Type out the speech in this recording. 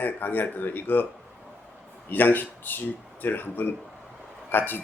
강의할 때도 이거 2장 17절 한번 같이.